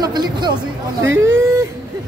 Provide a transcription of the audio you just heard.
La película, sí. Hola. Sí.